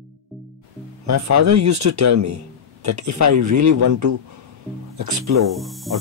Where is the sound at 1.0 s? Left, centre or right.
Right.